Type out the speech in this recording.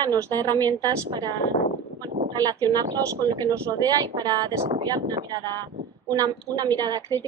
Nos da herramientas para, bueno, relacionarnos con lo que nos rodea y para desarrollar una mirada crítica.